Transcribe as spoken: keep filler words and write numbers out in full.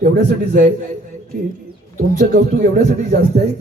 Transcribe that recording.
एवढ्यासाठीच आहे की तुमचं कौतुक एवढ्यासाठी जास्त आहे.